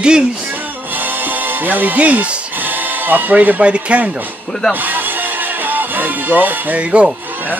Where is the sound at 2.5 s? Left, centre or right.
Right.